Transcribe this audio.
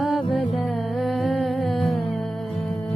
بلے۔